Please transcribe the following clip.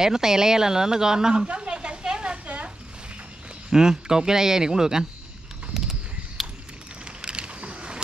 Nó tè le lên là nó gon nó không. Ừ, cột cái dây này cũng được anh.